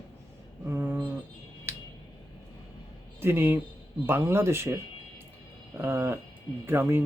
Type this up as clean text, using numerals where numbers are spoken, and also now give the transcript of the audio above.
তিনি বাংলাদেশের গ্রামীণ।